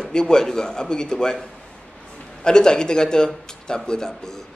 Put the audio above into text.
Dia buat juga. Apa kita buat? Ada tak kita kata, tak apa, tak apa.